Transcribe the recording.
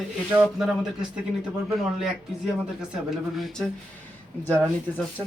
এটাও আপনারা আমাদের কাছ থেকে নিতে পারবেন। অনলি এক পিসই আমাদের কাছে অ্যাভেলেবেল রয়েছে। যারা নিতে চাচ্ছেন।